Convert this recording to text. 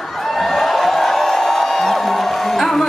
อ้าวมา